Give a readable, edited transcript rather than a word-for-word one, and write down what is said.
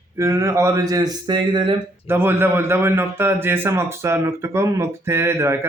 Ürünü alabileceğiniz siteye gidelim. www.csmaksesuar.com.tr'dir arkadaşlar.